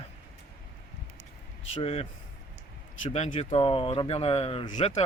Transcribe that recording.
Czy będzie to robione rzetelnie.